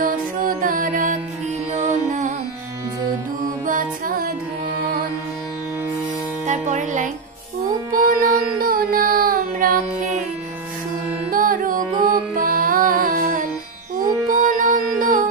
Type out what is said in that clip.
যশোদা রাখিল নাম যদু বাছা ধন। তারপরের লাইন, উপনন্দ নাম রাখে সুন্দর গোপাল, উপনন্দ।